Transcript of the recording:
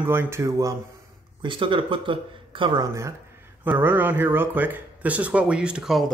I'm going to, we still got to put the cover on that. I'm going to run around here real quick. This is what we used to call the